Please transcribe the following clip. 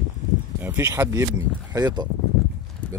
يعني مفيش حد يبني حيطة.